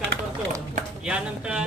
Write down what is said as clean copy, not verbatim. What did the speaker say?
करतो. यानंतर.